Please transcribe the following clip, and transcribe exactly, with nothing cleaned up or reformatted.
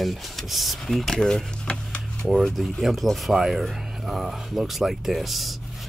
And the speaker or the amplifier uh, looks like this.